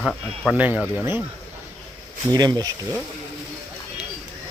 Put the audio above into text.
పండేం కాదు కానీ medium best.